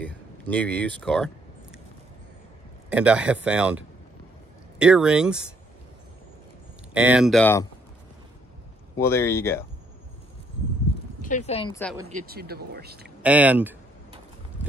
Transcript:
New used car. And I have found earrings and, well, there you go. Two things that would get you divorced. And